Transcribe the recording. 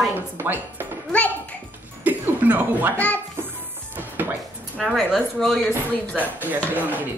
Oh, it's white. Like. No, white. White. All right, let's roll your sleeves up. Yeah, so you don't get it.